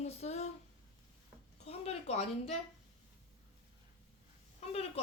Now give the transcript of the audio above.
했어요? 그거 한별이 거 아닌데? 한별이 거.